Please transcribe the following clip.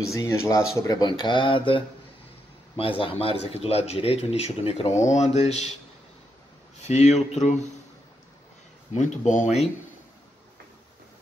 Cozinhas lá sobre a bancada, mais armários aqui do lado direito, o nicho do micro-ondas, filtro. Muito bom, hein?